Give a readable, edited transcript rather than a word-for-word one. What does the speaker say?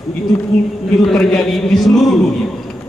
Itu terjadi di seluruh dunia.